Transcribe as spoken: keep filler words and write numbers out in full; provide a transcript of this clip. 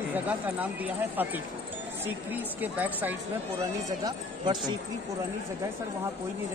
जगह का नाम दिया है फतेहपुर सीकरी। इसके बैक साइड में पुरानी जगह, बट सीकरी पुरानी जगह है सर, वहाँ कोई नहीं।